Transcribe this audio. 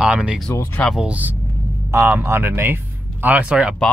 And the exhaust travels underneath. Sorry, above.